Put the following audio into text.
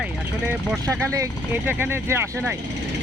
আসলে বর্ষাকালে এটা এখানে যে আসে নাই।